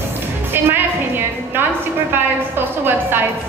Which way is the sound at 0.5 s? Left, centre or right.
Right.